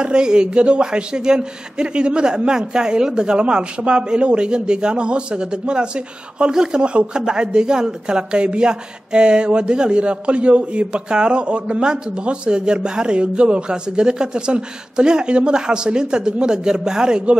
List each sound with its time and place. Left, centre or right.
0.0 s a man's voice: right